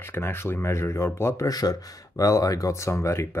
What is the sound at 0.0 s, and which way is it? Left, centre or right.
Speech, left.